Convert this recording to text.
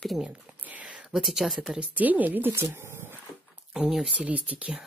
Эксперимент. Вот сейчас это растение, видите, у нее все листики.